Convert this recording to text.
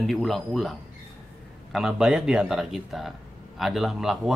Diulang-ulang. Karena banyak di antara kita adalah melakukan